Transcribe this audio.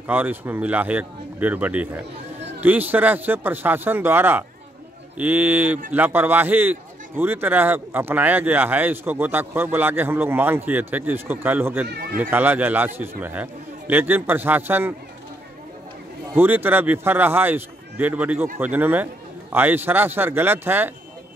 और इसमें मिला है, एक डेड बॉडी है। तो इस तरह से प्रशासन द्वारा ये लापरवाही पूरी तरह अपनाया गया है। इसको गोताखोर बुला के हम लोग मांग किए थे कि इसको कल होके निकाला जाए, लाश इसमें है, लेकिन प्रशासन पूरी तरह विफल रहा इस डेड बॉडी को खोजने में। ये सरासर गलत है।